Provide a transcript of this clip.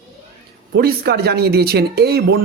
পরিষ্কার জানিয়ে দিয়েছেন, এই বন্যা।